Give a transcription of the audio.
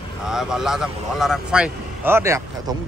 Đấy, và la răng của nó là răng phay rất đẹp, hệ thống.